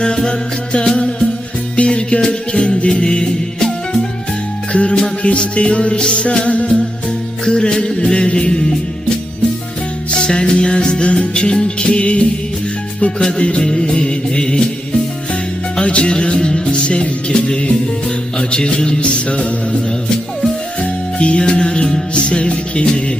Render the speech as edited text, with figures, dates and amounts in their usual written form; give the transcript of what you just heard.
Bak da bir gör kendini. Kırmak istiyorsan kır ellerini. Sen yazdın çünkü bu kaderini. Acırım sevgilim, acırım sana. Yanarım sevgilim.